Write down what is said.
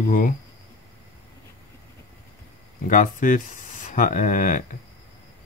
গাছের।